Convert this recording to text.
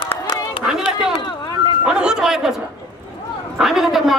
हामीलाई त्यो अनुभूत भएको छ। हामीले त्यो।